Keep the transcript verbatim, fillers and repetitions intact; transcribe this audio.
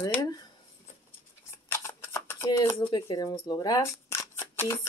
Ver qué es lo que queremos lograr.